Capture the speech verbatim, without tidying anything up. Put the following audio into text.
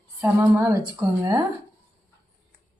சமமாக வச்சுக்கோங்க.